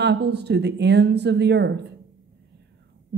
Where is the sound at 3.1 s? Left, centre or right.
Right.